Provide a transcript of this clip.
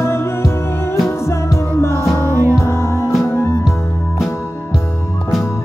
Ears and in my eyes.